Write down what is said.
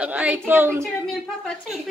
Ang iPhone. Picture of me and Papa too.